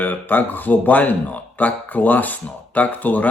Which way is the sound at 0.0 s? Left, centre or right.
Left.